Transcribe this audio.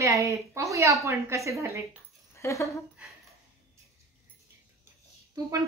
आहेत, पाहूया आपण कसे झाले. तू पण.